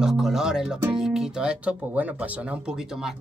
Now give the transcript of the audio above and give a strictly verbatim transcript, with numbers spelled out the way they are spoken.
Los colores, los pellizquitos estos, pues bueno, para sonar un poquito más.